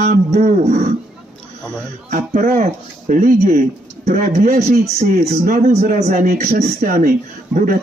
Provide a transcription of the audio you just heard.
Bůh. Amen. A pro lidi, pro věřící, znovuzrozený křesťany, bude